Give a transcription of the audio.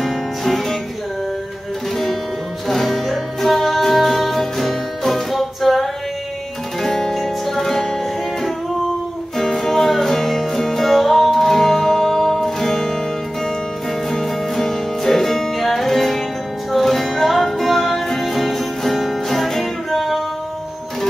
ที่เคยร่วมทางกันมา ต้องขอบใจ ที่ทำให้รู้ ว่าไม่ต้องรอ จะยังไง ต้องทนรักไว้ ให้เรา